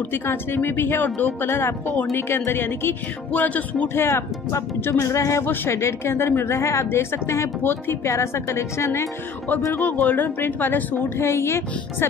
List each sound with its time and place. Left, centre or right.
0.1 s speech: left
3.3 s music: left
3.9 s a woman's voice: left
9.8 s speech: left
11.1 s a woman's voice: left